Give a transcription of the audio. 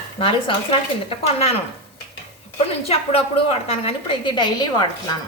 4 సంవత్సరాల కిందట కొన్నాను. అప్పటి నుంచి అప్పుడప్పుడు వాడతాను, కానీ ఇప్పుడైతే డైలీ వాడుతున్నాను.